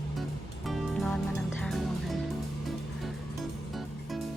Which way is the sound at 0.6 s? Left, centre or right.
Centre.